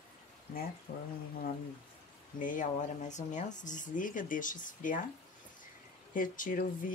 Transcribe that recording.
né? Por uma meia hora mais ou menos, desliga, deixa esfriar, retira o